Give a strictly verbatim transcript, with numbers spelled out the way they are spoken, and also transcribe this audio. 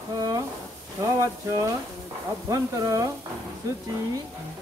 সবাহ্য অভ্যন্তর সূচি।